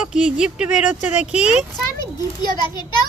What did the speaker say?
কি গিফট বেরোচ্ছে দেখি। আচ্ছা, আমি দ্বিতীয় প্যাকেটটাও।